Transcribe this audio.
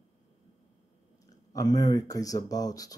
America is about to